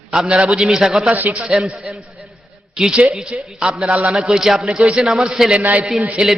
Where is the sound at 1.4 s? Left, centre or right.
Centre.